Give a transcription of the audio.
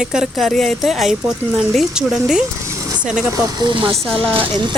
Maker curry అయితే అయిపోతుందండి. చూడండి, శనగపప్పు మసాలా ఎంత.